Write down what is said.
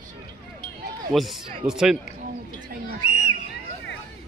Was Tain?